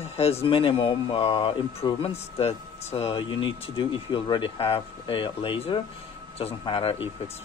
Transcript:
Has minimum improvements that you need to do if you already have a laser. It doesn't matter if it's